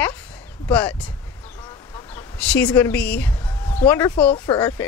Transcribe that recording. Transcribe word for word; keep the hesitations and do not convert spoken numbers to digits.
But she's gonna be wonderful for our family.